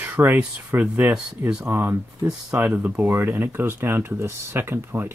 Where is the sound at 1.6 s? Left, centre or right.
Right.